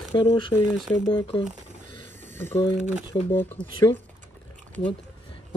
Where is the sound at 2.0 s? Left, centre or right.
Centre.